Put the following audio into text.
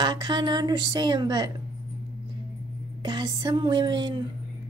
I kind of understand, but guys, some women